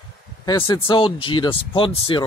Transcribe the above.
Pass its own genus, Poncirus.